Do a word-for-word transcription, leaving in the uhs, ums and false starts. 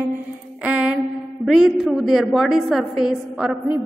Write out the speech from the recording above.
And breathe through their body surface, और अपनी।